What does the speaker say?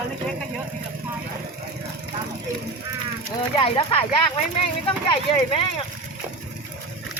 เล็กๆก็เยอะดีกับใคร เออใหญ่แล้วขายยากไหมแม่งไม่ต้องใหญ่เยอะแม่งอะ